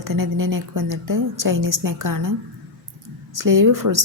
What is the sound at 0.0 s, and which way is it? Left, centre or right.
A woman's voice, right.